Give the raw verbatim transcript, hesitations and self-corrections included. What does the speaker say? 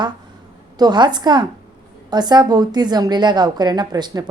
तो हाच का? असा भोवती जमलेल्या गावकऱ्यांना प्रश्न.